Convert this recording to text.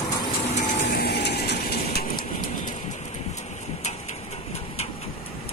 (no speech)